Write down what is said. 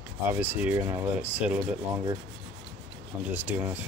Obviously you're gonna let it sit a little bit longer. I'm just doing this.